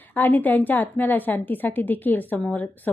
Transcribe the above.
आणि त्यांच्या आत्म्याला शांतीसाठी देखील.